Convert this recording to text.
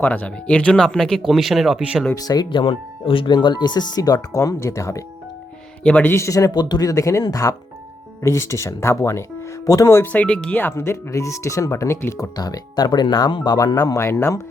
করা যাবে। এর জন্য আপনাকে কমিশনের অফিসিয়াল ওয়েবসাইট যেমন westbengalssc.com যেতে হবে। এবার রেজিস্ট্রেশনের পদ্ধতিটা দেখে নিন। ধাপ রেজিস্ট্রেশন, ধাপ 1-এ প্রথমে ওয়েবসাইটে গিয়ে আপনাদের রেজিস্ট্রেশন বাটনে ক্লিক করতে হবে। তারপরে নাম, বাবার নাম, মায়ের নাম,